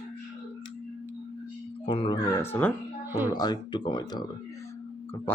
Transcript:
15 হয়ে আছে না? 15 আর একটু কমাইতে হবে। কারণ।